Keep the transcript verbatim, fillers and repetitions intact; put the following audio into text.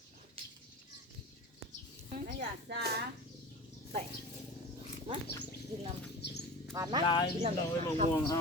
ไม่อยากจ้า ไป มากินน้ำ ผ่านมา ลายนี่เราไอ้มะม่วงเฮา